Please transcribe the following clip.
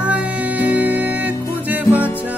খুঁজে বাঁচা।